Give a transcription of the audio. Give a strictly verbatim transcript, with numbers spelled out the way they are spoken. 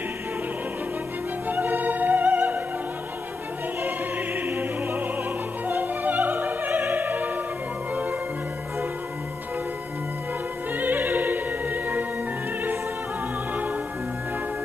(no speech)